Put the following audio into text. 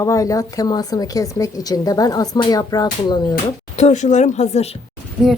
Havayla temasını kesmek için de ben asma yaprağı kullanıyorum. Turşularım hazır. Bir